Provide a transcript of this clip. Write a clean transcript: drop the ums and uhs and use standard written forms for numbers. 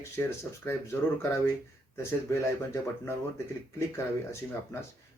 Share, subscribe जरूर करावे. तसेच बेल आयकॉनच्या बटनावर देखील क्लिक करावे अशी मी आपणास.